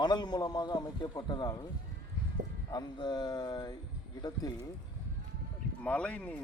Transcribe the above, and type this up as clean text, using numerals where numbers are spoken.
மணல் மூலமாக அமைக்கப்பட்டதால் அந்த இடத்தில் மழை நீர்.